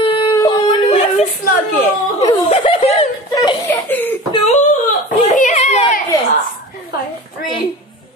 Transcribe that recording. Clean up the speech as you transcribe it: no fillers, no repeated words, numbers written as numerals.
Oh, do we have to slug it? No! Yeah! 3.